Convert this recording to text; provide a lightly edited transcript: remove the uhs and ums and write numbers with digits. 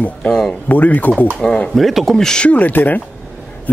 Bode Bikoko. Mais tokomi sur le terrain.